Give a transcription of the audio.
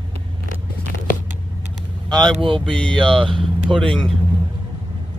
I will be putting